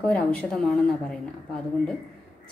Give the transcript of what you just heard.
ഒരു ഔഷധമാണെന്നാണ് പറയുന്നത്. അപ്പോൾ അതുകൊണ്ട്.